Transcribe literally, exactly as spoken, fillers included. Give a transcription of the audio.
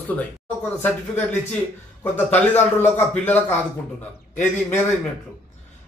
వస్తున్నాయి. కొంత సర్టిఫికెట్లు ఇచ్చి కొంత తల్లిదండ్రులకు ఆ పిల్లలకు ఆదుకుంటున్నారు. ఏది మేనేజ్మెంట్లు.